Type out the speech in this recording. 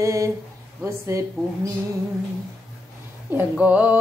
Você por mim. E agora?